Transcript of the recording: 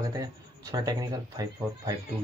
स्वागत है छोरा टेक्निकल 5452।